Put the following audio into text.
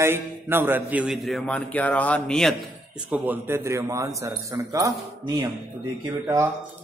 आई न वृद्धि हुई, द्रव्यमान क्या रहा? नियत। इसको बोलते हैं द्रव्यमान संरक्षण का नियम। तो देखिए बेटा,